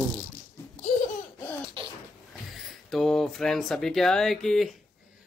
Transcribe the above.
तो फ्रेंड्स अभी क्या है कि।